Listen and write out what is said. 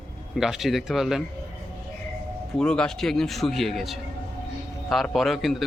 গাছটি দেখতে পারলেন, পুরো গাছটি একদম শুকিয়ে গেছে, তারপরেও কিন্তু।